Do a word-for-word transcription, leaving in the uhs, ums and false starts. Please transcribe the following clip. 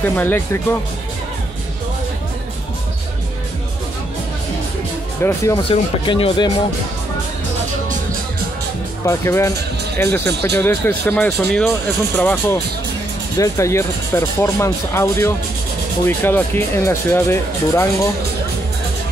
Sistema eléctrico. Y ahora sí vamos a hacer un pequeño demo para que vean el desempeño de este sistema de sonido. Es un trabajo del taller Performance Audio, ubicado aquí en la ciudad de Durango.